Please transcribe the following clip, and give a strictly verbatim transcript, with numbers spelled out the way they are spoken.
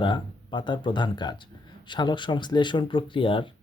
পাতার প্রধান কাজ। সালোক সংশ্লেষণ প্রক্রিয়ার।